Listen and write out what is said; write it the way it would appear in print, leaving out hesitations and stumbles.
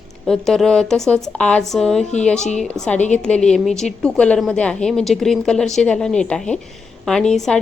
तर तसंच आज ही अशी साडी घेतलेली आहे मी, जी टू कलरमध्ये आहे, म्हणजे ग्रीन कलरची त्याला नेट आहे आणि साडी.